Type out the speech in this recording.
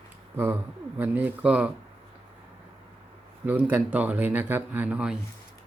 ก็วันนี้ก็ ลุ้นกันต่อเลยนะครับฮานอย